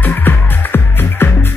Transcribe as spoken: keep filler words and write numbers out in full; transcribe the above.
(no speech)